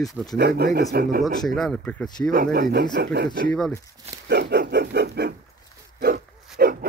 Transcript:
Znači, negde smo jednogodišnje grane prekraćivali, negde i nisu prekraćivali.